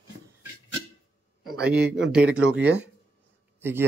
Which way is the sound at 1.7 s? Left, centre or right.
Centre.